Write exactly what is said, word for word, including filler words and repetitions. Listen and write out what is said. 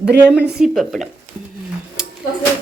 ബ്രാഹ്മൺസി പപ്പടം.